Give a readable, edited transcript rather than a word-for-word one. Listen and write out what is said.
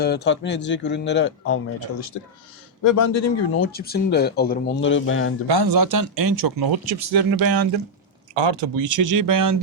Tatmin edecek ürünlere almaya çalıştık. Ve ben dediğim gibi nohut cipsini de alırım. Onları beğendim. Ben zaten en çok nohut cipslerini beğendim. Artı bu içeceği beğendim.